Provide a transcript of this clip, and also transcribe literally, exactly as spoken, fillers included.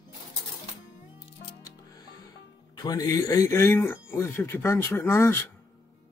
twenty eighteen with fifty pence written on it.